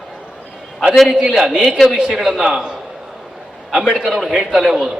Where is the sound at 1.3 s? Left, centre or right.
Centre.